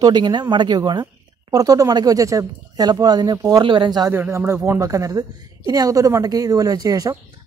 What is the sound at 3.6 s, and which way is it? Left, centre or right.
Speech, right.